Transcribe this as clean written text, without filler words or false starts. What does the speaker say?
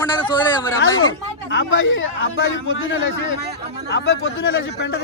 సోదరే మరి అమ్మాయికి. అబ్బాయి పొద్దున్నే లేచి పెంట.